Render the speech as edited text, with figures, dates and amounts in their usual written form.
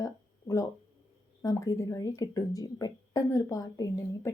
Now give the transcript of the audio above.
Glow നമുക്ക് ഇതിൽ വഴി കിട്ടുകയും ചെയ്യും. പെട്ടെന്നൊരു പാർട്ടി ഉണ്ടെങ്കിൽ.